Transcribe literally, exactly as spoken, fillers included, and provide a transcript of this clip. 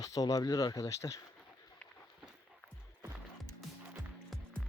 Hasta olabilir arkadaşlar.